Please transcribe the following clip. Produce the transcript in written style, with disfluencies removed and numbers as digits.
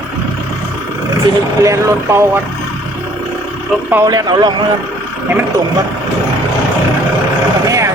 สิแล่นรถเป่าก่อน รถเป่าแล่นเอาร่องมาก่อนให้มันตรงก่อน แม่